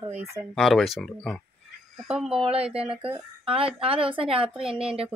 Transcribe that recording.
വയസ്സുണ്ട്. 6 വയസ്സുണ്ട്. അപ്പം മോള് ഇതേണക്ക് ആ ദിവസം രാത്രി എന്നെ എന്റെ.